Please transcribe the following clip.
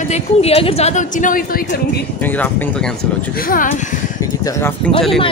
देखूंगी, अगर ज़्यादा ऊंची ना हुई तो ही करूंगी। क्योंकि राफ्टिंग तो कैंसिल हो चुकी है। हाँ। क्योंकि राफ्टिंग चली नहीं।